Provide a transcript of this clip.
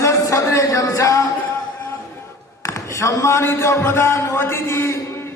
সদরে জলসা, সম্মানিত প্রধান অতিথি।